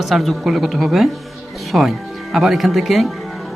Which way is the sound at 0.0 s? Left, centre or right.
Centre.